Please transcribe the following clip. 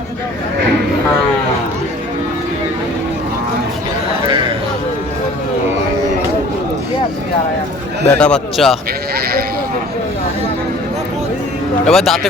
বেটা বাচ্চা। এবার দাঁতে।